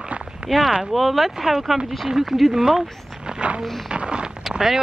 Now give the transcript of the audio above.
Yeah, well, let's have a competition who can do the most. Anyway.